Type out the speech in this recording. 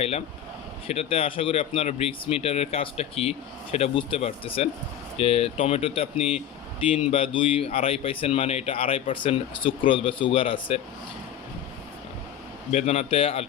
দেখাইলাম, সেটাতে আশা করি আপনারা ব্রিক্স মিটারের কাজটা কি সেটা বুঝতে পারতেছেন। যে টমেটোতে আপনি 3 বা 2 2.5 পাইছেন, মানে এটা 2.5% সুক্রোজ বা সুগার আছে। বেদানাতে।